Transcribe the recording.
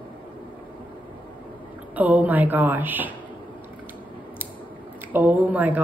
Oh my gosh. Oh my